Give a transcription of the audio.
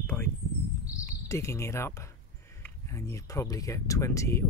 By digging it up, and you'd probably get 20